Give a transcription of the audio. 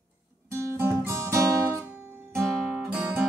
(no speech)